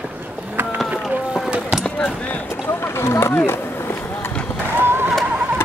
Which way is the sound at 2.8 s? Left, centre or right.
Left.